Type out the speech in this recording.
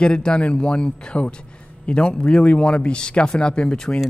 Get it done in one coat. You don't really want to be scuffing up in between.